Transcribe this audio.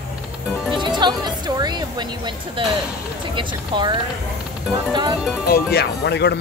Did you tell them the story of when you went to get your car worked on? Oh yeah, when I go to